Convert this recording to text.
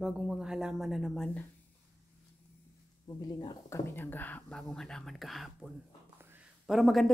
Bagong mga halaman na naman. Bumili nga ako kami ng bagong halaman kahapon. Para maganda.